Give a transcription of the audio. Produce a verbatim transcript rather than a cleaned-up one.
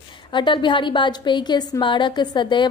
अटल बिहारी वाजपेयी के स्मारक सदैव।